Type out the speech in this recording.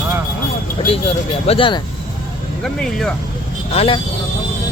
250 રૂપિયા બધાને? ગમે ઈ લ્યો. આના?